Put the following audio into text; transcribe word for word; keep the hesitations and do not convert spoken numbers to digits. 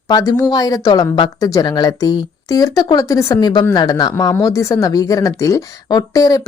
പതിമൂവായിരത്തോളം ഭക്തജനങ്ങളെത്തി. തീർത്ഥക്കുളത്തിനു സമീപം നടന്ന മാമോദിസ നവീകരണത്തിൽ ഒട്ടേറെ.